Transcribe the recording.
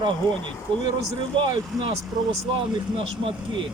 Гонять, коли розривають нас, православних, на шматки.